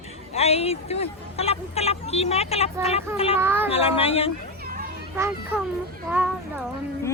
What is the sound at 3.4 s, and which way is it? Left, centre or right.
Speech, centre.